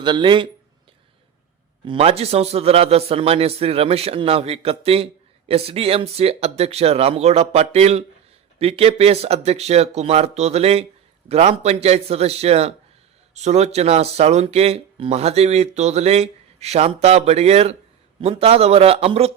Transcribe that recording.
ದಲ್ಲಿ ಮಾಜಿ ಸಂಸದರಾದ ಸನ್ಮಾನ್ಯ ಶ್ರೀ ರಮೇಶ್ ಅಣ್ಣ ವಿ ಕತ್ತಿ, ಎಸ್ಡಿಎಂಸಿ ಅಧ್ಯಕ್ಷ ರಾಮಗೌಡ ಪಾಟೀಲ್, ಪಿಕೆಪಿಎಸ್ ಅಧ್ಯಕ್ಷ ಕುಮಾರ್ ತೋದಲೆ, ಗ್ರಾಮ ಪಂಚಾಯತ್ ಸದಸ್ಯ ಸುಲೋಚನಾ ಸಾಳುಂಕೆ, ಮಹಾದೇವಿ ತೋದಲೆ, ಶಾಂತಾ ಬಡಿಗೇರ್ ಮುಂತಾದವರ ಅಮೃತ್.